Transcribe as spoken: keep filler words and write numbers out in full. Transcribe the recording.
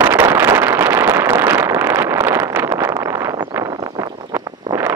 (no speech)